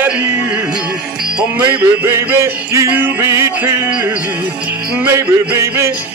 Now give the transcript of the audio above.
You. Or maybe, baby, you'll be true. Maybe, baby.